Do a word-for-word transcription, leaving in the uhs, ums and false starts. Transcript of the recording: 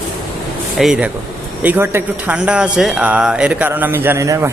এই দেখো, এই ঘরটা একটু ঠান্ডা আছে, এর কারণ আমি জানি না।